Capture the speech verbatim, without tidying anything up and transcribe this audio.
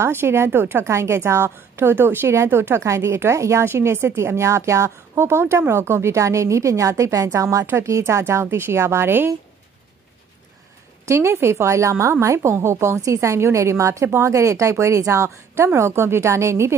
ရှေ့တန်းသို့ထွက်ခိုင်းခဲ့ကြောင်း ထို့သို့ရှေ့တန်းသို့ထွက်ခိုင်းသည့်အတွက် အရာရှိနှင့်စစ်သည်အများအပြား ဟိုပုံးတပ်မတော်ကွန်ပျူတာနှင့်နည်းပညာသိပ္ပံကျောင်းမှထွက်ပြေးကြကြောင်းသိရှိရပါသည်။ ဒီနေ့ဖေဖော်ဝါရီလမှာ မိုင်းပွန်ဟိုပုံစီဆိုင်မြို့နယ်တွေမှာဖြစ်ပွားခဲ့တဲ့တိုက်ပွဲတွေကြောင့် တပ်မတော်ကွန်ပျူတာနဲ့နည်းပ